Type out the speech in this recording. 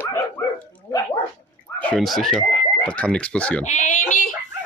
Schön sicher, da kann nichts passieren. Amy.